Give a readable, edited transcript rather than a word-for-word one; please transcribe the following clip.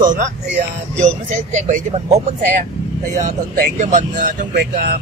Vườn á thì vườn nó sẽ trang bị cho mình 4 bánh xe, thì thuận tiện cho mình trong việc.